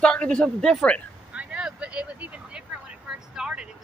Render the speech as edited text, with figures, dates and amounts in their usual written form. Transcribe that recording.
Starting to do something different. I know, but it was even different when it first started. It